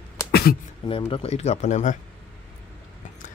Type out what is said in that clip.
Anh em rất là ít gặp anh em ha.